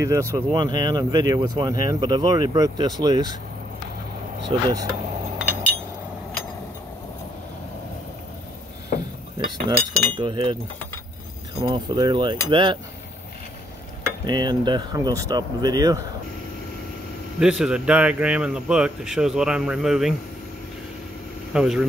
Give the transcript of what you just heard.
This with one hand and video with one hand, but I've already broke this loose. So this nut's going to go ahead and come off of there like that. And I'm going to stop the video. This is a diagram in the book that shows what I'm removing. I was